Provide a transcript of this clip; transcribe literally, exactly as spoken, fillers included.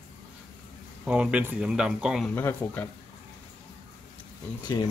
พอมันเป็นสีดำๆกล้องมันไม่ค่อยโฟกัส โอเค